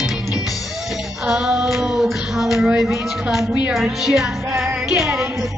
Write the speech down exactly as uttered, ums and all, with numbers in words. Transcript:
Oh, Collaroy Beach Club, we are just getting